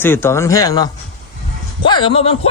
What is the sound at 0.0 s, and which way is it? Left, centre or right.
Speech, centre.